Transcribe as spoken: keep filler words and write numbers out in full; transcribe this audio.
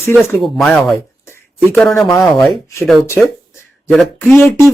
Seriously খুব মায়া হয়। এই কারণে মায়া হয়, সেটা হচ্ছে যেটা ক্রিয়েটিভ।